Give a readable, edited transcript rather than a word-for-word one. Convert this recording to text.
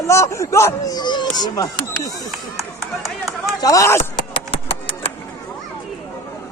গোল! শাবাশ!